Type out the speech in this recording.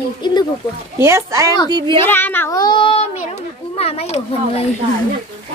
Indu फुपू। Yes, I am Divya. मेरो आमा हो, मेरो उमा आमै हो।